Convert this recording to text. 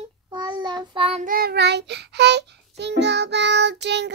What a fun the ride. Hey, jingle bell, jingle.